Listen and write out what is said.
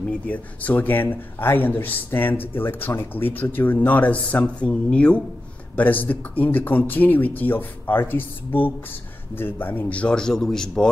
Media. So again, I understand electronic literature not as something new, but as in the continuity of artists' books. I mean, Jorge Luis.